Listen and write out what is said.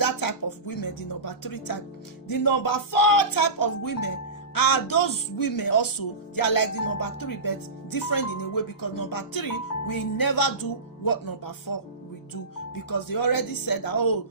Type of women, the number three type. The number four type of women are those women also, they are like the number three, but different in a way, because number three will never do what number four will do, because they already said that, oh,